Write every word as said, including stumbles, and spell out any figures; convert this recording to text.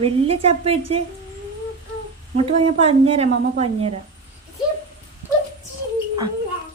വലിയ ചപ്പേച്ച് ഇങ്ങോട്ട് വാ, ഞാൻ പറഞ്ഞുതരാം, മമ്മ പറഞ്ഞുതരാം.